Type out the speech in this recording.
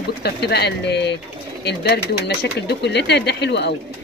بيكتر فيه بقى البرد والمشاكل دي كلها، ده حلو قوي.